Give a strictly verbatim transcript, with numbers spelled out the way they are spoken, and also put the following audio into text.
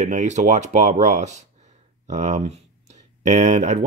And I used to watch Bob Ross. Um, and I'd